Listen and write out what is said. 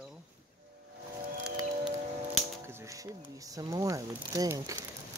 Because there should be some more, I would think.